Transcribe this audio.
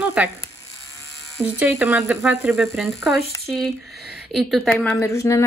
No tak. Widzicie, i to ma dwa tryby prędkości i tutaj mamy różne.